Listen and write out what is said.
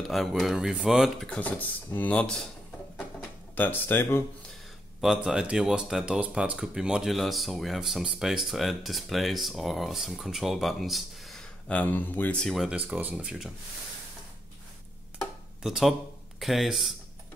I will revert because it's not that stable, but the idea was that those parts could be modular, so we have some space to add displays or some control buttons. We'll see where this goes in the future. The top case